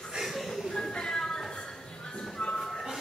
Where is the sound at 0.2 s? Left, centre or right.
Centre.